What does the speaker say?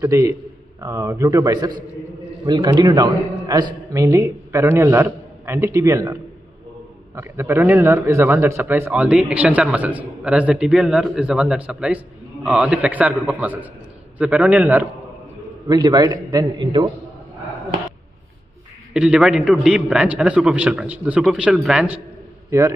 To the gluteobiceps will continue down as mainly peroneal nerve and the tibial nerve. Okay, the peroneal nerve is the one that supplies all the extensor muscles, whereas the tibial nerve is the one that supplies the flexor group of muscles. So the peroneal nerve will divide then into, it will divide into deep branch and a superficial branch. The superficial branch here